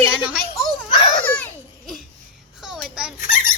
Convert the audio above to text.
แล้วน้องให้โอ้ไม่ เข้าไปใต้